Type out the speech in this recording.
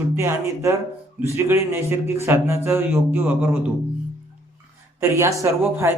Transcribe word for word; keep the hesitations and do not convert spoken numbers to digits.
सुटते आणि तर दुसरीकडे नैसर्गिक साधनाचा योग्य वापर होतो. तर या सर्व फायदे.